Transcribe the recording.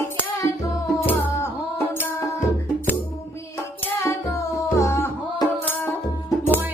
কেন আহো না, তুমি কেন আহো না?